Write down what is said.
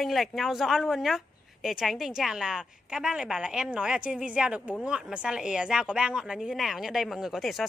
Chênh lệch nhau rõ luôn nhá. Để tránh tình trạng là các bác lại bảo là em nói ở trên video được 4 ngọn mà sao lại giao có 3 ngọn là như thế nào nhá. Đây mọi người có thể so.